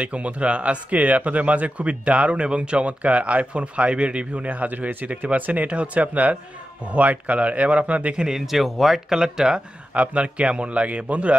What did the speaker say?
আলাইকুম বন্ধুরা, আজকে আপনাদের মাঝে খুবই দারুণ এবং চমৎকার আইফোন 5 এর রিভিউ নিয়ে হাজির হয়েছি। দেখতে পাচ্ছেন এটা হচ্ছে আপনার হোয়াইট কালার। এবার আপনারা দেখে নিন যে হোয়াইট কালারটা আপনার কেমন লাগে। বন্ধুরা,